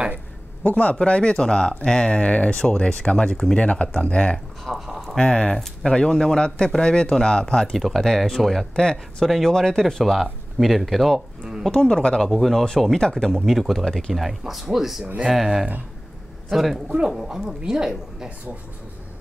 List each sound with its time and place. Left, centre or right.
0.7 s speech: left
4.6 s a sound: centre
5.2 s speech: centre
9.2 s speech: centre
9.5 s speech: centre
11.7 s speech: left
12.2 s speech: centre
14.1 s a woman's voice: centre